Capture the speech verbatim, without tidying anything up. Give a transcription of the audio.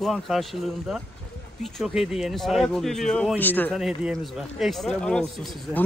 Puan karşılığında birçok hediyenin sahibi oluyorsunuz. on yedi İşte tane hediyemiz var. Ekstra bu olsun size.